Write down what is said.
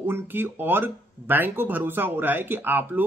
उनकी और बैंक को भरोसा हो रहा है कि आप लोग।